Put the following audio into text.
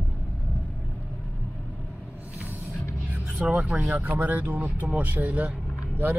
Kusura bakmayın ya, kamerayı da unuttum o şeyle. Yani.